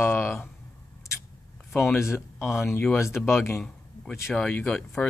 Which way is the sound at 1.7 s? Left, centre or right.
Centre.